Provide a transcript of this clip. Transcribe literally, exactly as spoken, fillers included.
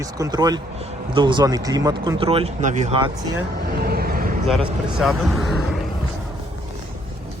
Контроль, двохзонний клімат-контроль, навігація. Зараз присяду.